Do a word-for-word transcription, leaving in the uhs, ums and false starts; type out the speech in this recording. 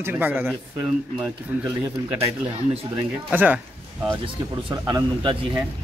भाग रहा था। ये फिल्म की फिल्म चल रही है, फिल्म का टाइटल है हम नहीं सुधरेंगे। अच्छा। जिसके प्रोड्यूसर आनंद रुंगटा जी हैं।